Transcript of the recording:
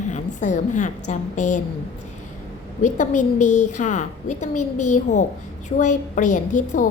หารเสริมหากจำเป็น วิตามิน B ค่ะ วิตามิน B6 ช่วยเปลี่ยนทริปโท